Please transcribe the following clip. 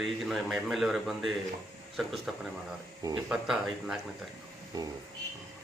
ಈಗಿನ MLA ಅವರೇ ಬಂದು ಶಂಕುಸ್ಥಾಪನೆ ಮಾಡೋರು 25 4ನೇ ತಾರೀಕು.